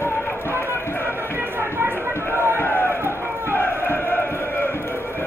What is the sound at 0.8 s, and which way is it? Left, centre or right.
Music, left.